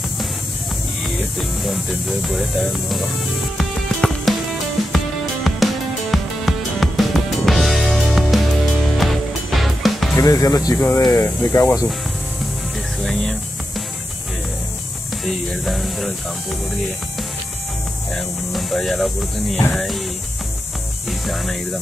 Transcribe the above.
Y estoy muy contento de poder estar de nuevo acá. ¿Qué le decían los chicos de Caaguazú? Que sueñen, que se diviertan dentro del campo porque en algún momento haya la oportunidad y se van a ir.